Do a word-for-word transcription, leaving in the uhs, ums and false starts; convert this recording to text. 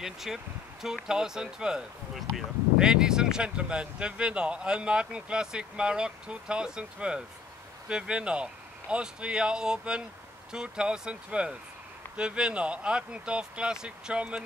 Championship twenty twelve. Ladies and gentlemen, the winner Almaden Classic Maroc twenty twelve. The winner Austria Open twenty twelve. The winner Adendorf Classic Germany.